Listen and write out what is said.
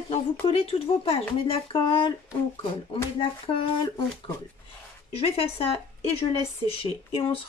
Maintenant, vous collez toutes vos pages. On met de la colle, on colle. On met de la colle, on colle. Je vais faire ça et je laisse sécher. Et on se